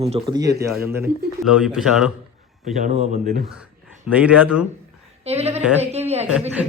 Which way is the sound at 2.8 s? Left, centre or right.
Right.